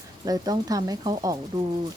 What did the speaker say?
เลยต้องทำให้เขาออกดู